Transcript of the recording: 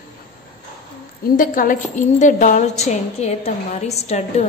இந்த டாலர் செயினுக்கு ஏற்ற மாதிரி ஸ்டட்டு.